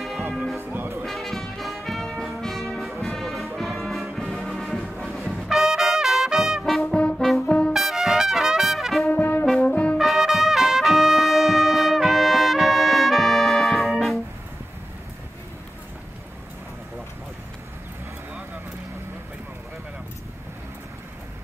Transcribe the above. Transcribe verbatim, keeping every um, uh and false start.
Lagano, nema žurbe, imamo vremena.